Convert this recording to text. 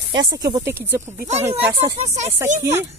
Essa aqui eu vou ter que dizer pro Bita arrancar essa aqui.